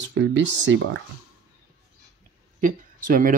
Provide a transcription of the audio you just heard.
Will be C bar. Okay, so I made.